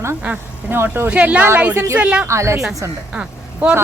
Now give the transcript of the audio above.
പിന്നെ ഓട്ടോ. പക്ഷെ എല്ലാ ലൈസൻസും എല്ലാം ലൈസൻസ് ഉണ്ട്. ഫോർ.